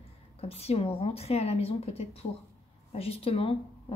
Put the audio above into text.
Comme si on rentrait à la maison peut-être pour justement.